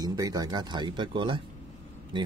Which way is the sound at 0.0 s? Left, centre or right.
Centre.